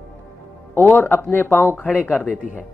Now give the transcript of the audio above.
और अपने पांव खड़े कर देती है।